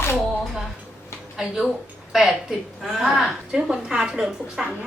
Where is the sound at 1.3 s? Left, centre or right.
Centre.